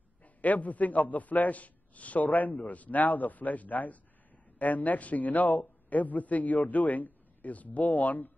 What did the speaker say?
Everything of the flesh surrenders. Now the flesh dies. And next thing you know, everything you're doing is born.